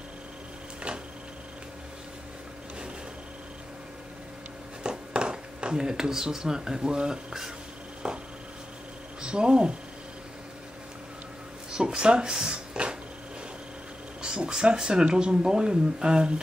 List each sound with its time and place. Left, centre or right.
4.8 s speech: right
8.0 s a sound: right
9.2 s speech: right
11.7 s speech: right
14.2 s speech: right